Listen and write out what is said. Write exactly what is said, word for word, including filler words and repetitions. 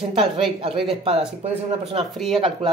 Al rey, al rey de espadas, y puede ser una persona fría, calculadora.